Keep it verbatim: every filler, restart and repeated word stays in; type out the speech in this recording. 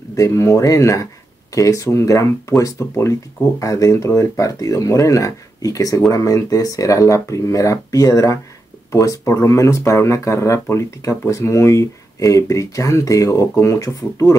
De Morena, que es un gran puesto político adentro del partido Morena y que seguramente será la primera piedra, pues por lo menos para una carrera política pues muy eh, brillante o con mucho futuro.